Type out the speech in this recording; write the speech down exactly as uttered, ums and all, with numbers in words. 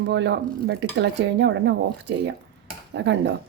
പോലെ വെട്ടിത്തിളച്ച് കഴിഞ്ഞാൽ ഉടനെ ഓഫ് ചെയ്യാം. കണ്ടോ?